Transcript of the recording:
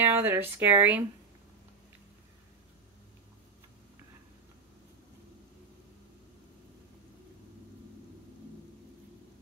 Now that are scary.